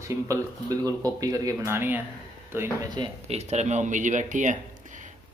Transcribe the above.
Simple बिल्कुल copy करके बनानी है। तो इनमें से इस तरह में मम्मी जी बैठी है।